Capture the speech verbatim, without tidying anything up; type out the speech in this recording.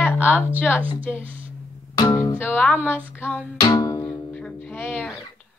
Of justice, so I must come prepared.